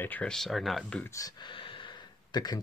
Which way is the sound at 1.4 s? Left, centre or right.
Left.